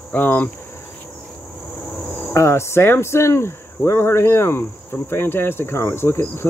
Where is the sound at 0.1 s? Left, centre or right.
Left.